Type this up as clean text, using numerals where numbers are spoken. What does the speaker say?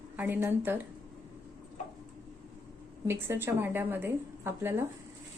आणि नंतर मिक्सरच्या भांड्यामध्ये आपल्याला